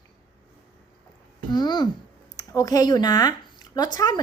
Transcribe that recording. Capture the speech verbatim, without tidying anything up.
อืม โอเคอยู่นะ รสชาติเหมือน